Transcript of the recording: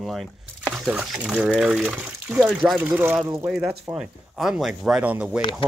Online search in your area. You got to drive a little out of the way, that's fine. I'm like right on the way home.